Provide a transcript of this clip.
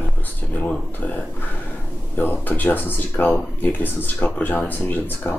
Prostě miluju, to je, jo, takže já jsem si říkal, někdy jsem si říkal, proč já nejsem ženská.